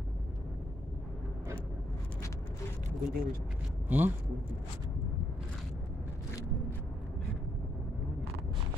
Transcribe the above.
Gunting. Hmm?